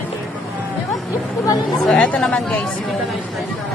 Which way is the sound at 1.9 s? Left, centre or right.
Centre.